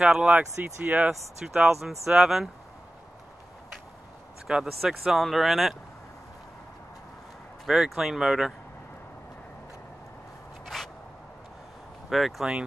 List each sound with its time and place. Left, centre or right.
0.0 s speech: centre
0.3 s speech: centre
1.4 s speech: centre
4.5 s speech: centre
7.6 s speech: centre
10.7 s a sound: centre
12.1 s speech: centre